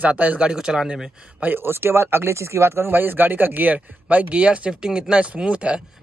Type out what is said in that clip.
आता है इस गाड़ी को चलाने में भाई। उसके बाद अगली चीज़ की बात करूँ भाई, इस गाड़ी का गियर, भाई गियर शिफ्टिंग इतना स्मूथ है।